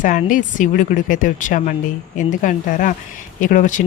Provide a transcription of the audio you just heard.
అండి, శివుడి గుడికి అయితే వచ్చామండి. ఎందుకంటారా, ఇక్కడ ఒక చిన్న